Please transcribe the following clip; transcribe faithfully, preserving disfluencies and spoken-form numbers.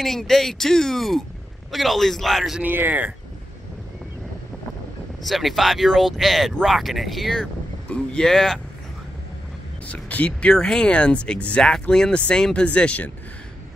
Day two. Look at all these gliders in the air. seventy-five-year-old Ed rocking it here. Ooh, yeah. So keep your hands exactly in the same position.